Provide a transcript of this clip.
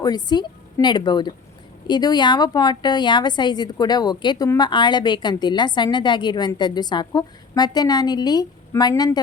ಉಳಿಸಿ ನೆಡ್ಬೋದು. ಇದು ಯಾವ ಪಾಟ್ ಯಾವ ಸೈಜ್ ಇದು ಕೂಡ ಓಕೆ, ತುಂಬ ಆಳ ಬೇಕಂತಿಲ್ಲ, ಸಣ್ಣದಾಗಿರುವಂಥದ್ದು ಸಾಕು. ಮತ್ತು ನಾನಿಲ್ಲಿ ಮಣ್ಣನ್ನು.